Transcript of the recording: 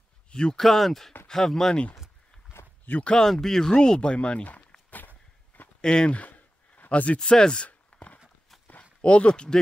You can't have money. You can't be ruled by money. And as it says, although they